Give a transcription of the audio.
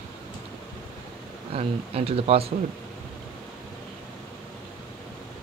and enter the password.